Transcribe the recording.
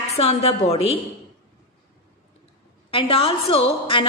Acts on the body and also an